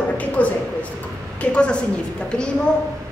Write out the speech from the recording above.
Che cos'è questo? Che cosa significa? Primo,